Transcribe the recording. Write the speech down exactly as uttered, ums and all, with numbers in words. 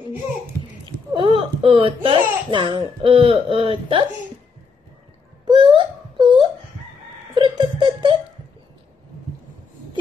Uutot ng uutot. Put, put. Prutututut.